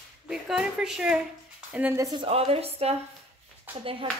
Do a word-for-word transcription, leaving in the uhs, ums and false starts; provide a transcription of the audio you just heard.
We got it for sure. And then this is all their stuff that they have.